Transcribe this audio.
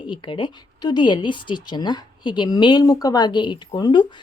ಈ ಕಡೆ ತುದಿಯಲ್ಲಿ ಸ್ಟಿಚ್ಚನ್ನು ಹೀಗೆ ಮೇಲ್ಮುಖವಾಗಿ ಇಟ್ಕೊಂಡು.